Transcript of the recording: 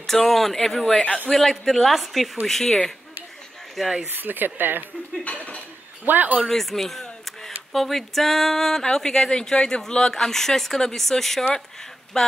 Done everywhere. We're like the last people here. Guys, look at that. Why always me? But we're done. I hope you guys enjoyed the vlog. I'm sure it's gonna be so short. Bye.